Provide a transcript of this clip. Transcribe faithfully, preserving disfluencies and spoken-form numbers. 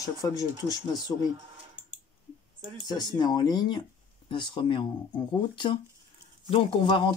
Chaque fois que je touche ma souris, ça se met en ligne, ça se remet en, en route. Donc on va rentrer.